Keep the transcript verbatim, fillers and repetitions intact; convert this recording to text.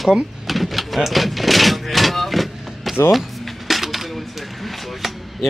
Kommen. Ja. So. Wo ist denn unser Kühlzeug?